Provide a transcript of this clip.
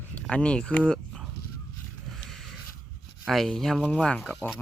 อันนี้คือ ไอ้ยามว่างๆก็ออก